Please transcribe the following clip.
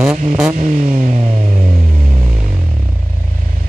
(no speech)